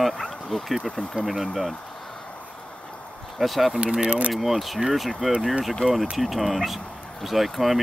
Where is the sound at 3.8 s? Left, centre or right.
Right.